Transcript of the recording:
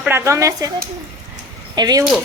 કપડાં ગમે છે એ વિહુ?